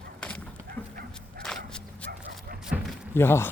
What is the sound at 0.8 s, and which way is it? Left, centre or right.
Dog, centre.